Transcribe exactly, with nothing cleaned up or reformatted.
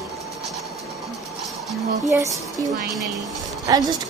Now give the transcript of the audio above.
Oh, Yes, you. Finally. I just.